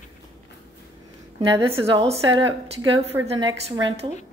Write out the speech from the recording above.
Now this is all set up to go for the next rental.